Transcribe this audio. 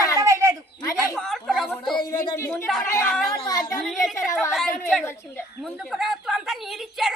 వేయలేదు. ప్రభుత్వం ముందు ప్రభుత్వం అంతా నీళ్ళు ఇచ్చారు.